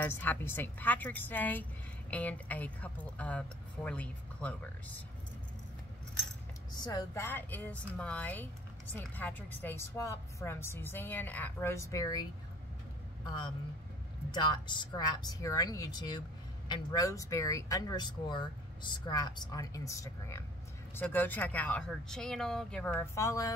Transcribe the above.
Happy St. Patrick's Day and a couple of four-leaf clovers. So that is my St. Patrick's Day swap from Suzanne at Roseberry dot scraps here on YouTube and Roseberry underscore scraps on Instagram. So go check out her channel, give her a follow.